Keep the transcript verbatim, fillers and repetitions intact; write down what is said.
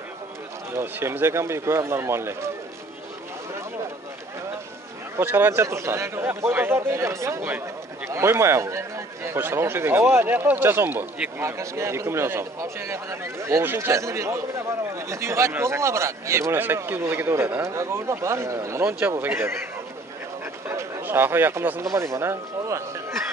Yo, semiz ekan bu, ikkovi ham normalniy. Qo'chqor qancha tursan? Qo'yma bu. Qo'chqor o'xshaydi ekan. Necha so'm bu? ikki million so'm. Bo'lishuncha? bir million sakkiz yuz bo'lsa ketaveradi, ha? Buni uncha bo'lsa ketadi. Shoxi yaqinda sindimi deyman, ha?